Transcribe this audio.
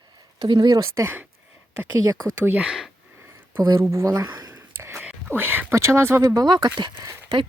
То він виросте такий, як ото я повирубувала. Ой, почала з вами балакати, та й.